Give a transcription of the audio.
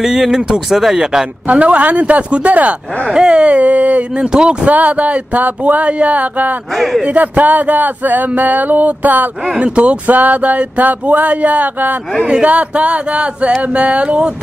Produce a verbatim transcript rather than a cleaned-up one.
Nin tuugsadaa yaqaan. Anna waxaan intaas ku daraa, hey, nin tuugsaaday taab waa yaqaan, iga taagaas meeluu taal. Nin tuugsaaday taab waa yaqaan, iga taagaas meeluu.